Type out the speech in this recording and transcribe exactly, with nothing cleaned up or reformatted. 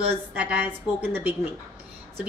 That I spoke in the beginning. So